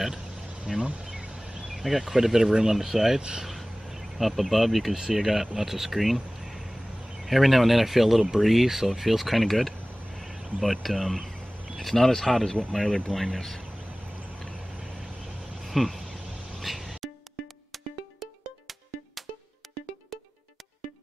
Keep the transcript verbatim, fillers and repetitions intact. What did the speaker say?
You know, I got quite a bit of room on the sides. Up above, you can see I got lots of screen. Every now and then I feel a little breeze, so it feels kinda good. But um, it's not as hot as what my other blind is. Hmm.